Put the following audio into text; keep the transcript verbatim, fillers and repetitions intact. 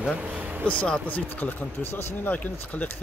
الساعة تصيك تقلق انتو سنين كان تقلق.